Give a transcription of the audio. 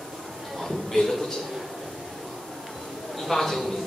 啊，远的不讲。1895年。